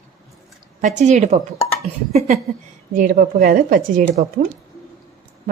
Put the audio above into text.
పచ్చి జీడిపప్పు, జీడిపప్పు కాదు, పచ్చి జీడిపప్పు.